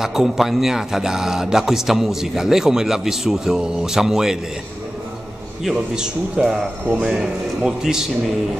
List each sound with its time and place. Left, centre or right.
0.0 s a man's voice: centre
5.6 s a man's voice: centre